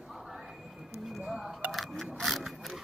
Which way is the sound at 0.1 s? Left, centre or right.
Centre.